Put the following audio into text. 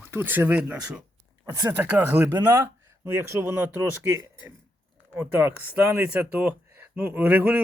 Тут ще видно, що оце така глибина. Ну, якщо воно трошки отак станеться, то, ну, регулювати.